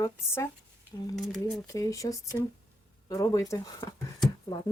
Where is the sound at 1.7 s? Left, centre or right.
Centre.